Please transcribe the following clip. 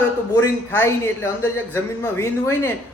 તો બોરિંગ થાય નહીં, એટલે અંદર જે જમીનમાં વીંદ હોય ને.